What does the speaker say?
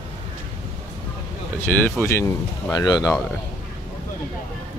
其实附近蛮热闹的。